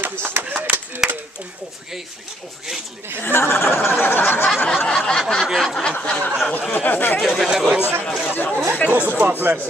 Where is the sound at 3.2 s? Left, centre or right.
Left.